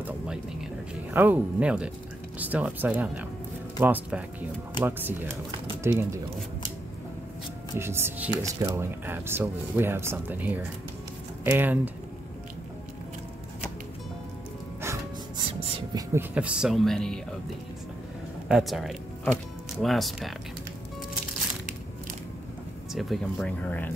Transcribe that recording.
The lightning energy. Oh, nailed it. Still upside down now. Lost Vacuum, Luxio, Digandule. You should see she is going absolute. We have something here. And we have so many of these. That's all right. Okay, last pack. Let's see if we can bring her in.